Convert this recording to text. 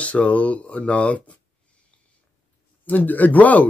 Enough. It grows.